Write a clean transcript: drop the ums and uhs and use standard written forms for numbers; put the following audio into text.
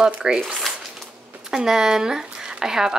Love grapes. And then I have